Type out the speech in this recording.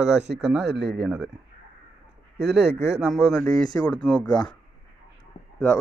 പ്രകാശിക്കുന്ന LED ആണത്. ഇതിലേക്ക് നമ്മളൊന്ന് DC കൊടുത്ത് നോക്കുക. ഇതാ.